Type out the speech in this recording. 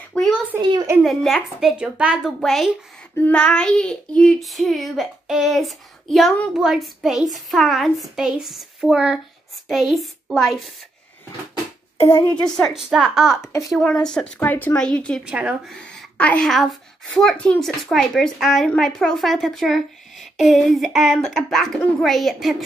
We will see you in the next video. By the way, my YouTube is Youngblood space fan space for space life. And then you just search that up if you want to subscribe to my YouTube channel. I have 14 subscribers, and my profile picture is like a black and grey picture.